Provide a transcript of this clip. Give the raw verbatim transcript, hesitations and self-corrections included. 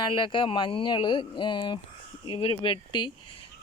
നാട്ടിലൊക്കെ മഞ്ഞൾ ഇവർ വെട്ടി.